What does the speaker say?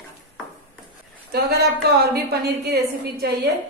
तो अगर आपको और भी पनीर की रेसिपी चाहिए।